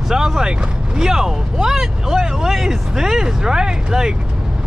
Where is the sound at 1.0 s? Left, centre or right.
Centre.